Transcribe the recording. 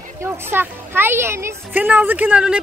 Yoksa her yeriniz. Senin ağzın kenarlarını hep